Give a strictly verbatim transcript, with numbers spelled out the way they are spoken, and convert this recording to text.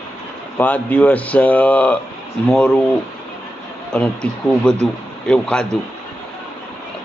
પાંચ દિવસ મોરું અને તીખું બધું એવું ખાધું.